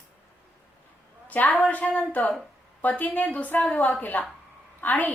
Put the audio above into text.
4 वर्षानंतर पतीने दुसरा विवाह केला आणि.